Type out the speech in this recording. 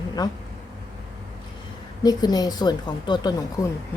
เนาะ นี่คือในส่วนของตัวตนของคุณ